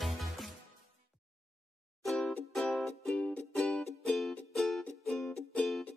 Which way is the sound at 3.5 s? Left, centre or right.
Left.